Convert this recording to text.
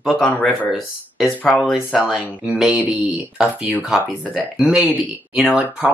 Book on rivers is probably selling maybe a few copies a day. Maybe. You know, like probably.